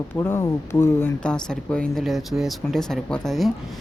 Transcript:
ఇప్పుడు ఉప్పు ఎంత సరిపోయిందో లేదో చూసుకుంటే సరిపోతుంది.